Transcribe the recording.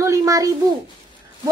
5.000.